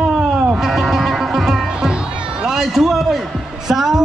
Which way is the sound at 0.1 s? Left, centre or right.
Centre.